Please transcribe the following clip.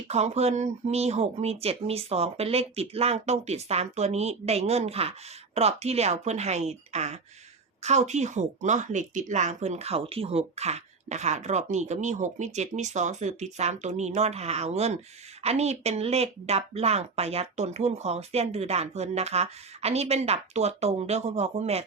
ของเพิ่นมี 6 มี 7 มี 2 เป็นเลขติดล่างต้องติด 3 ตัวนี้ได้เงินค่ะ รอบที่แล้วเพิ่นให้เข้าที่ 6 เนาะเลขติดล่างเพิ่นเข้าที่ 6 ค่ะนะคะ รอบนี้ก็มี 6 มี 7 มี 2ซื้อติด 3 ตัวนี้นอนหาเอาเงิน อันนี้เป็นเลขดับล่างประหยัดต้นทุนของเซียนดือด่านเพิ่นนะคะ อันนี้เป็นดับตัวตรงเด้อคุณพ่อคุณแม่